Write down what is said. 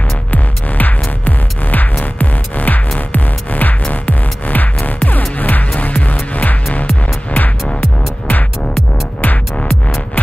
(no speech)